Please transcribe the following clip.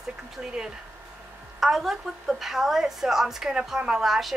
The completed eye look with the palette, so I'm just going to apply my lashes.